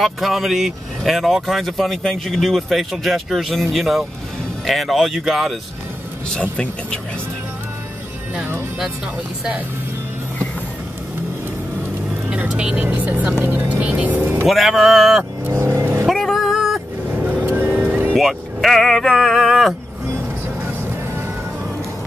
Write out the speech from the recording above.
Comedy and all kinds of funny things you can do with facial gestures and, you know, and all you got is something interesting. No, that's not what you said. Entertaining. You said something entertaining. Whatever. Whatever. Whatever.